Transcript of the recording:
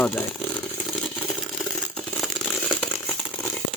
যায়।